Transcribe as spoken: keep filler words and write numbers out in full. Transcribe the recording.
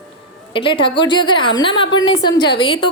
એટલે ઠાકોરજી અગર આમનામ આપણને સમજાવે તો.